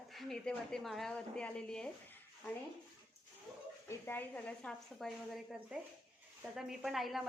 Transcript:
मी इथे वरती माळ्यावरती आलेली आहे आणि इथे आई सगळं साफसफाई वगैरे करते. तर आता मी पण आईला.